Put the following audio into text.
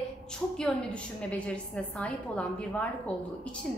Çok yönlü düşünme becerisine sahip olan bir varlık olduğu için.